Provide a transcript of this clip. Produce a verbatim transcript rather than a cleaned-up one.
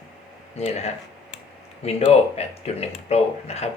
นี่นะฮะ Windows แปดจุดหนึ่ง Pro นะครับ